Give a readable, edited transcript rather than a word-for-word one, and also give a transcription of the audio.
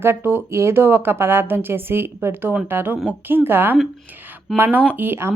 తగ్గట్టు ఏదో ఒక పదార్థం చేసి పెడుతూ ఉంటారు. ముఖ్యంగా మనం ఈ